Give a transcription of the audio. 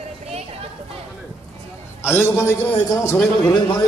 Ándale, compadre.